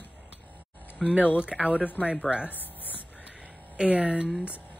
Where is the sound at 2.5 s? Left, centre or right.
Left.